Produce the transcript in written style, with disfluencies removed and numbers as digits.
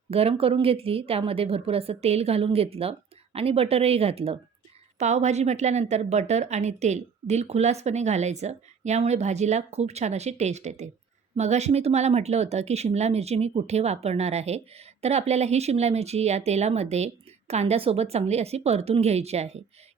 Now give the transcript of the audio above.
गरम करून घेतली, त्यामध्ये भरपूर असं तेल घालून घेतलं आणि बटरही घातलं. पावभाजी म्हटल्यानंतर बटर आणि तेल दिलखुलासपणे घालायचं, यामुळे भाजीला खूप छान अशी टेस्ट येते. मगाशी मी तुम्हाला म्हटलं होतं की शिमला मिरची मी कुठे वापरणार आहे, तर आपल्याला ही शिमला मिरची या तेलामध्ये कांद्यासोबत चांगली अशी परतून घ्यायची आहे.